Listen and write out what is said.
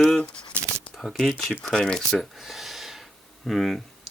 곱하기 g prime x.